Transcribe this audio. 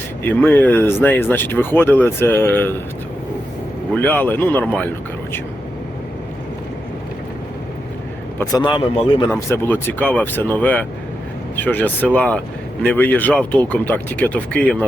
І ми з неї, значить, виходили, це гуляли, ну, нормально, коротше. Пацанами малими нам все було цікаве, все нове. Що ж я з села не виїжджав толком так, тільки то в Київ на